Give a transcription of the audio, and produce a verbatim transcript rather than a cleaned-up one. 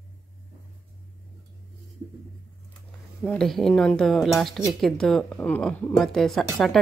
ನೋಡಿ, ಇನ್ನೊಂದು ಲಾಸ್ಟ್ ವೀಕಿದ್ದು ಮತ್ತು ಸ್ಯಾಟರ್ಡೆ.